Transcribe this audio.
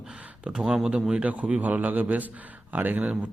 তো ঠোঙার মধ্যে মুড়িটা খুবই ভালো লাগে বেশ। আর এখানে।